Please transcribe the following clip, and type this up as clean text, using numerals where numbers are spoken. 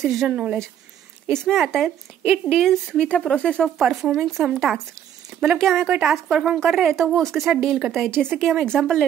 Procedural knowledge. इसमें आता है it deals with a process of performing some task, मतलब कि हमें कोई टास्क परफॉर्म कर रहे हैं तो वो उसके साथ डील करता है। जैसे कि हम एग्जांपल ले।